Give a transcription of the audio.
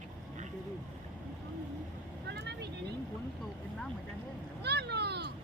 ไม่เจอดิ พอแล้วไหมพี่เดี๋ยวนี้ เห็นฝนตกเป็นน้ำเหมือนจะแห้ง No.